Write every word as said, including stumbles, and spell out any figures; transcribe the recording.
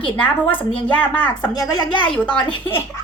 กฤษนะ เพราะว่าสำเนียงแย่มาก สำเนียงก็ยังแย่อยู่ตอนนี้